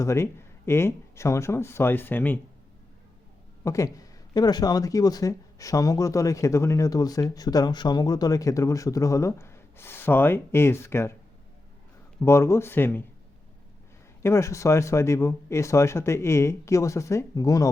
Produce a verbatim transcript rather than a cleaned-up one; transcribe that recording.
পারি এ সমান সমান ছয় সেমি। ওকে, এবার আসলে আমাদের কি বলছে, সমগ্র তলের ক্ষেত্রফল নির্ণয় করতে বলছে। সুতরাং সমগ্র তলের ক্ষেত্রফল সূত্র হলো ছয় এ স্কয়ার বর্গ সেমি। এবার আসলে ছয়ের ছয় দিব, এ ছয়ের সাথে এ কি অবস্থা আছে, গুণ।